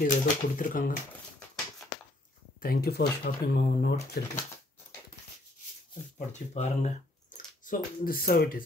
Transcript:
இது ஏதோ கொடுத்துருக்காங்க. Thank you for shopping notes இருக்குது, படித்து பாருங்கள். So this how it is.